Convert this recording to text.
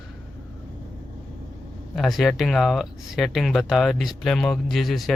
આ સેટિંગ બતાવે ડિસ્પ્લેમાં જે જે.